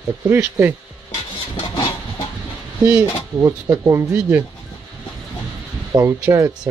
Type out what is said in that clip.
Крышкой. И вот в таком виде получается.